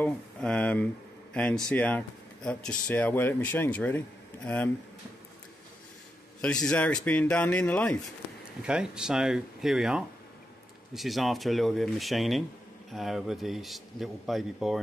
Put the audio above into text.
And see how, just see how well it machines really. So this is how it's being done in the lathe. Okay, so here we are. This is after a little bit of machining with these little baby boring.